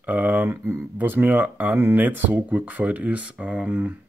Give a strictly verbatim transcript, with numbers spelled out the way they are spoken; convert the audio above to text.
Ähm, was mir auch nicht so gut gefällt, ist, ähm,